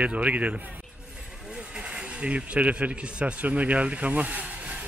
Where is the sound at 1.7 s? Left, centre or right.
Right.